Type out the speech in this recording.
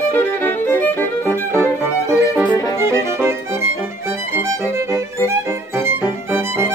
(no speech)